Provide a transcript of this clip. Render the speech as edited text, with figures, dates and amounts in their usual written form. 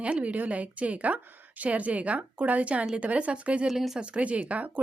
Video like ചെയ്യുക, share ചെയ്യുക. കൂടാതെ ചാനൽ ഇതുവരെ സബ്സ്ക്രൈബ് ചെയ്തില്ലെങ്കിൽ സബ്സ്ക്രൈബ് ചെയ്യുക.